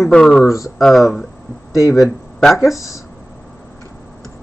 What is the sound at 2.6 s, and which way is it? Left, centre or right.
Speech, left.